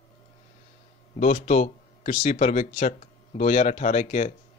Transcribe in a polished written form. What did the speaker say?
दोस्तों, कृषि पर्यवेक्षक 2018 के।